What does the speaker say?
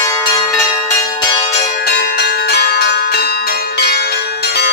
(no speech)